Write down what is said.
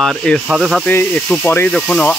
আর এর সাথে সাথে একটু পরেই দেখুন।